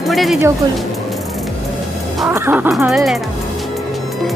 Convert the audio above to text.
ಬುಡದಿ ಜೋಕುಲು ಒಳ್ಳೆರ.